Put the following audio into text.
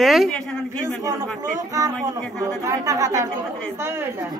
Kız konuklu, kar konuklu. Kar ne kadar kız da öyle.